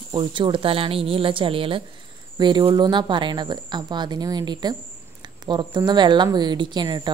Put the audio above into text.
ഒഴിച്ചു കൊടുത്താലാണ് ഇനിയുള്ള ചളികൾ വരുള്ളൂ എന്നാണ് പറയണത്. അപ്പോൾ അതിന് വേണ്ടിയിട്ട് പുറത്തുനിന്ന് വെള്ളം മേടിക്കണം കേട്ടോ.